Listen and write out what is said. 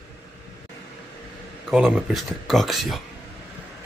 3,2 jo.